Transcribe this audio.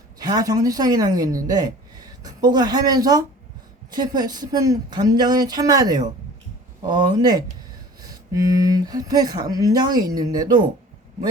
자아 정체성이라는 게 있는데 극복을 하면서 슬픈 감정을 참아야 돼요. 근데 슬픈 감정이 있는데도.